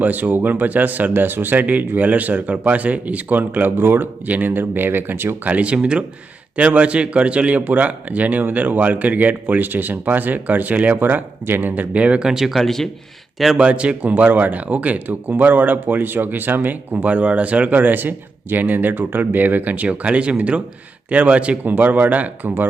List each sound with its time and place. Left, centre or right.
0.0 s a man's voice: right
5.5 s speech: centre
12.3 s speech: centre
13.6 s speech: centre